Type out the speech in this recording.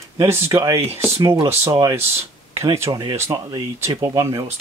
Now this has got a smaller size connector on here. It's not the 2.1mm, it's